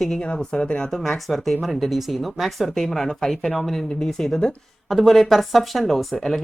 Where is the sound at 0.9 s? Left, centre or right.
Centre.